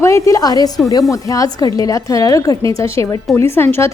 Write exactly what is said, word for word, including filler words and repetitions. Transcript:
येथील R S स्टुडिओमध्ये आज घडलेल्या थरारक घटनेचा शेवट पोलिसांच्या.